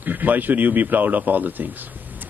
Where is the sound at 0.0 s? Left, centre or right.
Right.